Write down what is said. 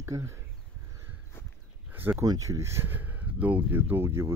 Закончились долгие-долгие.